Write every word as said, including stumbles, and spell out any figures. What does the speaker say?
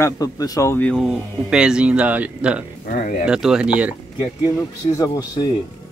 Para o pessoal ver o, o pezinho da, da, Ah, é. da torneira. Que aqui não precisa você.